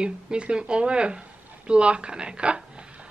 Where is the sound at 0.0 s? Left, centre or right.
Centre.